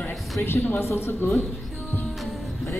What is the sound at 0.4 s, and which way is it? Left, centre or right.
Speech, left.